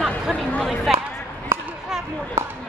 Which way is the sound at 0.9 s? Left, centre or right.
Centre.